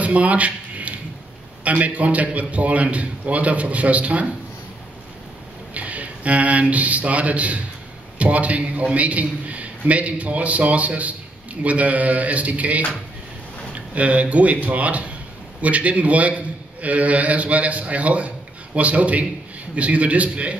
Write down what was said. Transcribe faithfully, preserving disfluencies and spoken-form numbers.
March, I made contact with Paul and Walter for the first time and started porting or mating, mating Paul's sources with a S D K uh, G U I part, which didn't work uh, as well as I ho was hoping. You see the display.